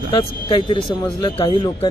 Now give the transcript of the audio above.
आताच काहीतरी समजलं, काही लोकांनी.